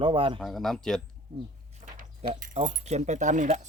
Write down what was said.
เราว่านะ หากับน้ำ 7 ก็เอาเขียนไปตามนี้ละ